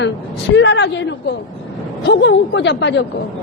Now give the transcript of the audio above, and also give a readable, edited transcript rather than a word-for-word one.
신랄하게 해놓고 보고 웃고 자빠졌고.